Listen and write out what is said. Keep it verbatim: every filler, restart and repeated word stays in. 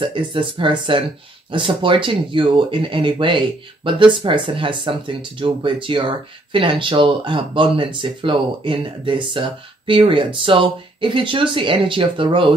Is this person supporting you in any way? But this person has something to do with your financial abundance flow in this uh, period. So if you choose the energy of the rose,